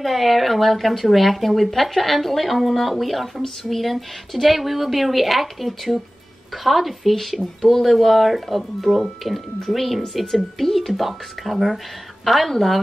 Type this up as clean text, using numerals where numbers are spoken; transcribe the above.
There and welcome to Reacting with Petra and Leona. We are from Sweden. Today we will be reacting to Codfish, Boulevard of Broken Dreams. It's a beatbox cover. I love